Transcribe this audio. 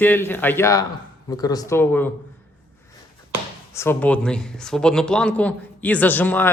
А я використовую свободну планку і зажимаю.